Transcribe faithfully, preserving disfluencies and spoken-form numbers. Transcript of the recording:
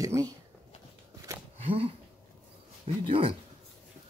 Get me? What are you doing?